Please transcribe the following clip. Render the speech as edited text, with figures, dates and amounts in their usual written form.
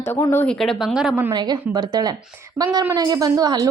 ತಗೊಂಡು ಈ ಕಡೆ ಬಂಗಾರಮ್ಮನ ಮನೆಗೆ ಬರ್ತಾಳೆ. ಬಂಗಾರ ಮನೆಗೆ ಬಂದು ಅಲ್ಲೂ.